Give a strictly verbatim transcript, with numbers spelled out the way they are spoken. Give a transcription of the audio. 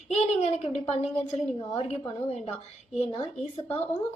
ஏன் நீங்கள் எனக்கு இப்படி பண்ணீங்கன்னு சொல்லி நீங்கள் ஆர்கியூ பண்ணவும் வேண்டாம். ஏன்னா ஏசப்பா உங்க.